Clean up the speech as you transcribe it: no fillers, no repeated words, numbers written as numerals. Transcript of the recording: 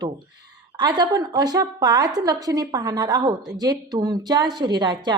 आज आपण अशा 5 लक्षणे पाहणार आहोत जे तुमच्या शरीराच्या.